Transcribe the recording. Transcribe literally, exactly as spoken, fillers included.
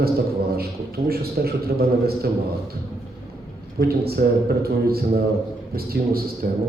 Нас так важко? Тому що спершу треба навести лад, потім це перетворюється на постійну систему.